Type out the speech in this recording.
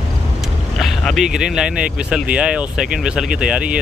अभी green line ने एक विसल दिया है और सेकंड विसल की तैयारी है।